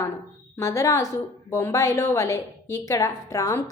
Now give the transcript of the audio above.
మదరాసు, బొంబాయిలో వలె ఇక్కడ ట్రామ్.